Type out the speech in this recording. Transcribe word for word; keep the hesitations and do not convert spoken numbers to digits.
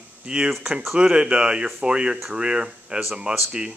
You've concluded uh, your four-year career as a Muskie.